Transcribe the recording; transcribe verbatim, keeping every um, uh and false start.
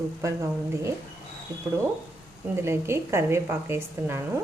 సూపర్గా ఉంది. ఇప్పుడు ఇందులోకి కరివేపాకు వేస్తున్నాను.